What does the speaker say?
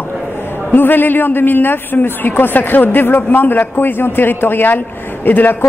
Nouvelle élue en 2009, je me suis consacrée au développement de la cohésion territoriale et de la